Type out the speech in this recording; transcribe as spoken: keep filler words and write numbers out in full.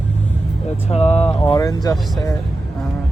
এছাড়া অরেঞ্জ আসছে। আহ,